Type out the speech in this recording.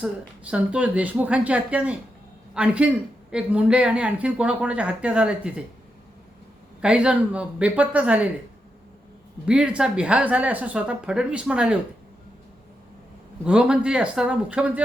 संतोष देशमुखांची हत्या नाही, आणखीन एक मुंडे आणि आणखीन कोणाकोणाच्या हत्या झाल्या तिथे, काही जण बेपत्ता झालेले. बीडचा बिहार झाला असं स्वतः फडणवीस म्हणाले होते. गृहमंत्री असताना, मुख्यमंत्री.